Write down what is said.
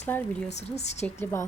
Biliyorsunuz çiçekli bal.